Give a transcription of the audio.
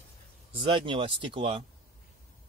Заднего стекла.